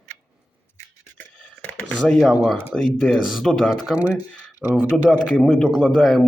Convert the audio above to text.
Заява йде з додатками. В додатки ми докладаємо.